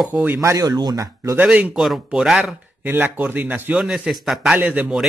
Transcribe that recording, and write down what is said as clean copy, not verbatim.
Y Mario Luna. Lo debe incorporar en las coordinaciones estatales de Morena.